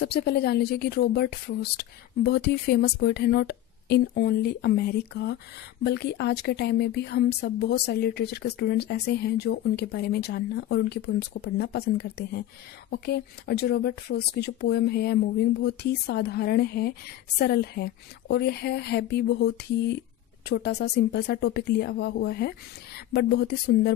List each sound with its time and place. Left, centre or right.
0.0 s speech: left